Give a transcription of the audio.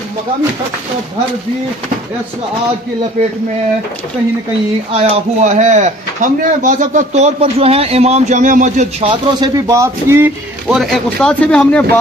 मकामी शख्स का घर भी इस आग की लपेट में कहीं न कहीं आया हुआ है। हमने बाज़ाब्ता तौर पर जो है इमाम जामिया मस्जिद छात्रों से भी बात की और एक उस्ताद से भी हमने।